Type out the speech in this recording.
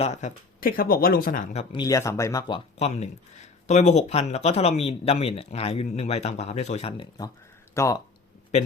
ครับเทคครับบอกว่าลงสนามครับมี rear สามใบมากกว่าคว่ำหนึ่งตัวไปบวก6,000แล้วก็ถ้าเรามี damage เนี่ยหงายอยู่หนึ่งใบต่ำกว่าครับได้ soul charge หนึ่งเนาะก็เป็น